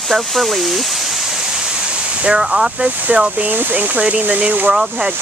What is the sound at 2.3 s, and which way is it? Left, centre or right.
Speech, centre.